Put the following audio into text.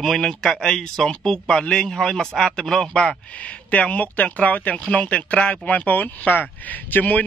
ជាមួយនឹងកៅអីសំពូកបាទលេងហើយមកស្អាតតែម្ដងបាទទាំងមុខទាំងក្រោយទាំងក្នុងទាំងក្រៅបងប្អូនបាទជាមួយ។